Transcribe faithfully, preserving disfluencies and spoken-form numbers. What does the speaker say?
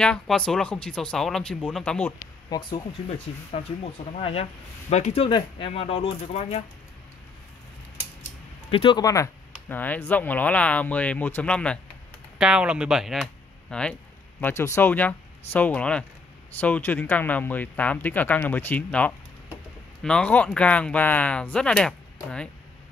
Nhá, qua số là không chín sáu sáu năm chín bốn năm tám một hoặc số không chín bảy chín tám chín một sáu tám hai nhá. Về kích thước đây, em đo luôn cho các bác nhá. Kích thước các bác này. Đấy, rộng của nó là mười một chấm năm này, cao là mười bảy này. Đấy, và chiều sâu nhá, sâu của nó này, sâu chưa tính căng là mười tám, tính cả căng là mười chín. Đó. Nó gọn gàng và rất là đẹp. Đấy.